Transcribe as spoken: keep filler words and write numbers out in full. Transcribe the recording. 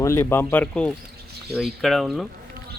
Only బంపర్కు ఇగో ఇక్కడ ఉన్న.